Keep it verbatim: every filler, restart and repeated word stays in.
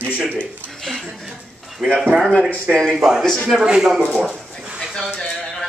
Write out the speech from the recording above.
You should be. We have paramedics standing by. This has never been done before. I, I told you I don't have.